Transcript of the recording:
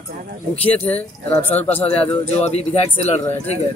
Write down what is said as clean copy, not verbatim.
मुखिया थे रामशरण प्रसाद यादव, जो अभी विधायक से लड़ रहे हैं, ठीक है।